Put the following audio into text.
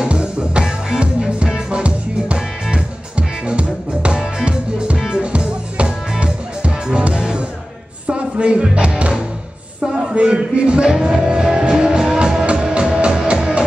Remember when you touched my cheek. Remember when your fingertips. Remember, softly, softly, remember.